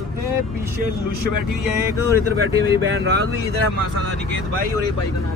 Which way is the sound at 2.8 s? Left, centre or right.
Right.